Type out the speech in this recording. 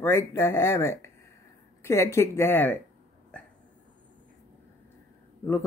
Break the habit. Can't kick the habit. Look.